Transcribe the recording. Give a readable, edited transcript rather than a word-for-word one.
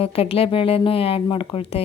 ಕಡಲೆಬೇಳೆನೂ add ಮಾಡ್ಕೊಳ್ತಾ.